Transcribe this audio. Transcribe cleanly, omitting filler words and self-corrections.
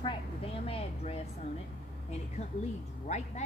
Track the damn address on it, and it leads right back.